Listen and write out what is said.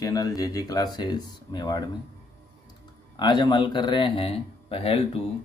Channel JJ classes Mewar में। आज हम हल कर रहे हैं पहल 2।